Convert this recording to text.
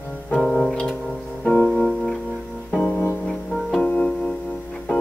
(no speech)